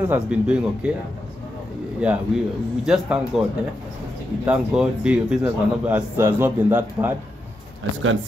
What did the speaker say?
Has been doing okay. Yeah, we just thank God. Eh? We thank God. Business has not been that bad. As you can